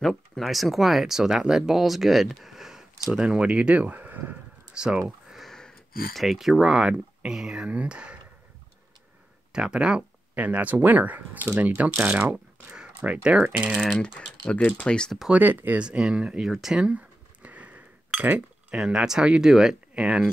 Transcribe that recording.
Nope, nice and quiet. So that lead ball's good. So then what do you do? So you take your rod and tap it out, and that's a winner. So then you dump that out right there, and a good place to put it is in your tin. Okay, and that's how you do it. And